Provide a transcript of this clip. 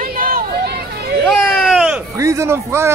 Ja! Frieden und Freiheit!